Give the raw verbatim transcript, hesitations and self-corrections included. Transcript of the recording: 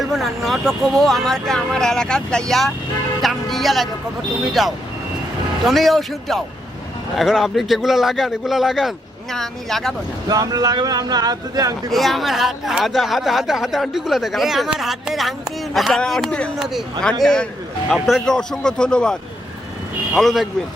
বলবো না, নত কবো আমাকে আমার এলাকার যাইয়া দাম দিয়া লাগবে, কবো তুমি দাও, তুমি ওষুধ দাও। এখন আপনি কেগুলা লাগান, এগুলা লাগান? না, আমি লাগাবো না। আমরা লাগাবেন, আমরা হাতে দিয়ে আংটি। এই আমার হাত, হাতে হাতে হাতে হাতে আন্টিগুলা দেখেন। এই আমার হাতের আংটি, হাতি আচ্ছা, আন্টি- নুরুন নবী। আন্টি, আপনাকে অসংখ্য ধন্যবাদ, ভালো থাকবেন।